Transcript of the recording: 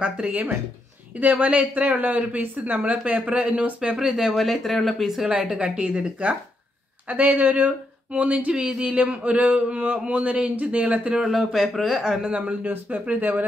കത്രികയും വേണം. ഇതേപോലെ ഇത്രയുള്ള ഒരു പീസ് നമ്മൾ ന്യൂസ് പേപ്പർ ഇതേപോലെ ഇത്രയുള്ള പീസുകളായിട്ട് കട്ട് ചെയ്തെടുക്കുക. അതായത് ഒരു 3 ഇഞ്ച് വീതിയിലും ഒരു 3.5 ഇഞ്ച് നീളത്തിലുമുള്ള പേപ്പർ ആണ് നമ്മൾ ന്യൂസ് പേപ്പർ ഇതേപോലെ.